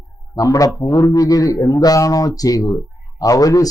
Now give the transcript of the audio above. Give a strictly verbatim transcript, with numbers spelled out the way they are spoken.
നമ്മുടെ പൂർവികർ എന്താണോ ചെയ്തത്, അവർ.